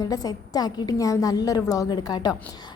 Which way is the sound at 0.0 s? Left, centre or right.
Centre.